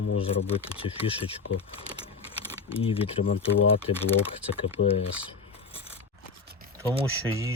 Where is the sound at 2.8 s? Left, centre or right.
Centre.